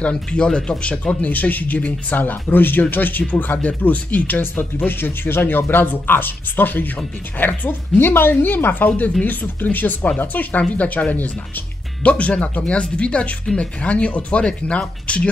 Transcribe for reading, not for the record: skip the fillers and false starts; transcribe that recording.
Ekran Piolet o przekątnej 6,9 cala, rozdzielczości Full HD Plus i częstotliwości odświeżania obrazu aż 165 Hz, niemal nie ma fałdy w miejscu, w którym się składa. Coś tam widać, ale nieznacznie. Dobrze natomiast widać w tym ekranie otworek na